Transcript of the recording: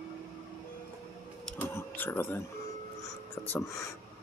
Oh, sorry about that. Got some.